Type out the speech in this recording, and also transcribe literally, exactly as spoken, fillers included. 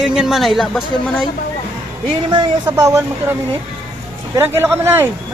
Yun yan manay, labas yan manay. Iyon ni manay sa bawan makirami ni. Pirang kilo ka manay?